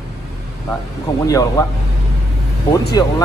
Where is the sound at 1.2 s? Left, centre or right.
Centre.